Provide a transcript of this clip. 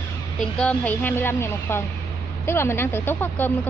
Tiền cơm thì 25.000 một phần. Tức là mình ăn tự túc á, cơm.